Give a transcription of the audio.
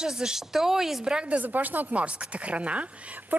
Защо избрах да започна от морската храна?